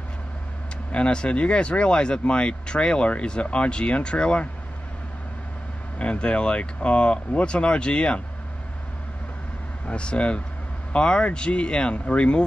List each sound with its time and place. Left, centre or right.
0.9 s speech: left
5.9 s speech: left
9.8 s speech: left